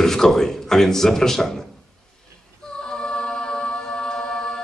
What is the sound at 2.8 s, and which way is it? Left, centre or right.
A capella, centre.